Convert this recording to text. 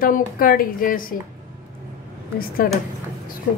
एकदम कड़ी जैसी, इस तरह इसको।